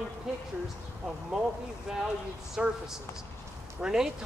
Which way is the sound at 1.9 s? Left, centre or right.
Centre.